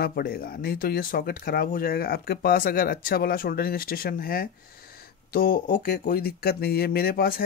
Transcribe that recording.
पड़ेगा, नहीं तो ये सॉकेट ख़राब हो जाएगा। आपके पास अगर अच्छा वाला सोल्डरिंग स्टेशन है तो ओके, कोई दिक्कत नहीं है। मेरे पास है।